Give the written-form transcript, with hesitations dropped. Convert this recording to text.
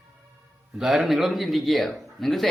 ഉദാഹരണം നിങ്ങളൊന്ന് ചിന്തിക്കുക, നിങ്ങൾ.